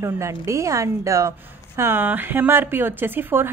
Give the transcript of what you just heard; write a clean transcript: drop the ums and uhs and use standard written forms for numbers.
ఉండండి. And MRP వచ్చేసి 4.